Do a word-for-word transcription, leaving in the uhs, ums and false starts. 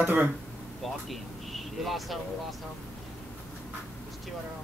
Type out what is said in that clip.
Got the room. Fucking shit. We lost home. We lost home. There's two at our home.